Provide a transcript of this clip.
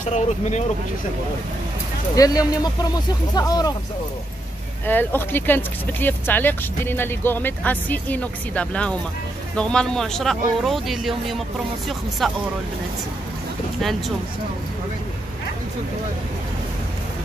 10 اورو، 8 اورو، كلشي 5 اورو. دير لهم اليوم promotion 5 اورو. 5 اورو. الأخت اللي كانت كتبت لي في التعليق شدي لينا les gourmettes acier inoxydable، ها هما normalement 10 اورو، دير لهم اليوم promotion 5 اورو البنات. ها أنتم.